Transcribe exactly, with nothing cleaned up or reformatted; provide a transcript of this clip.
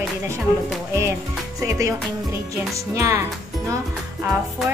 Pwede na siyang lutuin. So, ito yung ingredients niya, no? Uh, four.